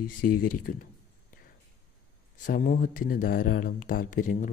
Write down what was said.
സ്വീകരിക്കുന്നു. സമൂഹത്തിന് ധാരാളം താൽപ്പര്യങ്ങളുണ്ട്.